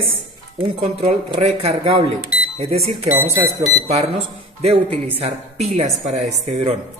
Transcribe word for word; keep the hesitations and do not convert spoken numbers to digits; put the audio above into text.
Es un control recargable, es decir, que vamos a despreocuparnos de utilizar pilas para este dron.